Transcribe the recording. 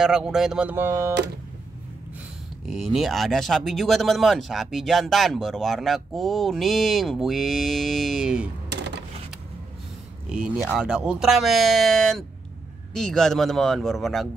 Kudanya teman-teman. Ini ada sapi juga teman-teman, sapi jantan berwarna kuning. Wih. Ini ada Ultraman 3 teman-teman, berwarna.